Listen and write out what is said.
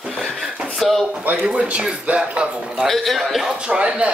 So, like, you wouldn't choose that level when I try. I'll try now.